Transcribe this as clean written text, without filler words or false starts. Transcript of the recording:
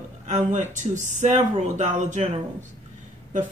I went to several Dollar Generals. The